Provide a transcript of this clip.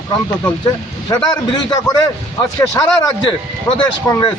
চক্রান্ত চলছে, সেটার বিরোধিতা করে আজকে সারা রাজ্যে প্রদেশ কংগ্রেস।